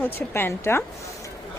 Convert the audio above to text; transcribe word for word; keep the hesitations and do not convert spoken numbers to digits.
হচ্ছে প্যান্টটা।